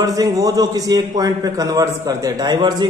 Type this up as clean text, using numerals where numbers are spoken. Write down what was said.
वो जो किसी एक पॉइंट पे कन्वर्ज कर दे, डाइवर्जिंग।